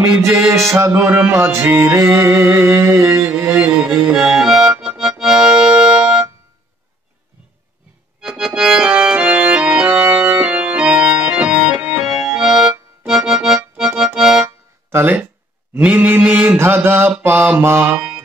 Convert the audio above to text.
আমি যে সাগর মাঝি রে। তাহলে নি নি নি ধা ধা পা মা।